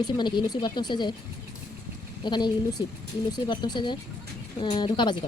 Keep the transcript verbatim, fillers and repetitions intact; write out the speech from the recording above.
মানে কি? ইলুসিভ অর্থ হচ্ছে যে, এখানে ইলুসিভ ইলুসিভ অর্থ হচ্ছে যে ধোকাবাজি।